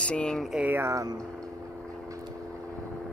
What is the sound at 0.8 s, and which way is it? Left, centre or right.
Speech, right.